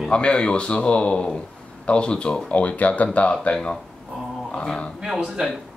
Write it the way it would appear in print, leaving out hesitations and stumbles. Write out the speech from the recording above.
啊，没有，有时候到处走，我会给他更大的灯哦。哦，没有，我是在。